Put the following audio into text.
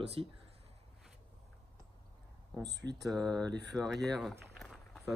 Aussi. Ensuite, les feux arrière.